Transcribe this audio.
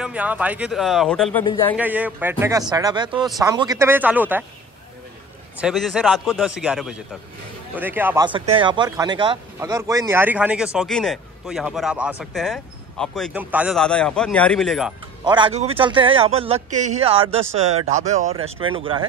हम यहाँ भाई के होटल पे मिल जाएंगे। ये बैठने का सेटअप है। तो शाम को कितने बजे चालू होता है? 6 बजे से रात को 10-11 बजे तक। तो देखिए आप आ सकते हैं यहाँ पर खाने का। अगर कोई निहारी खाने के शौकीन है तो यहाँ पर आप आ सकते हैं, आपको एकदम ताज़ा ताज़ा यहाँ पर निहारी मिलेगा। और आगे को भी चलते हैं, यहाँ पर लग के ही 8-10 ढाबे और रेस्टोरेंट वगैरह हैं।